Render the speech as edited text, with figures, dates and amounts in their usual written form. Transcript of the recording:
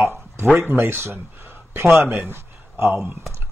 Brick mason, plumbing,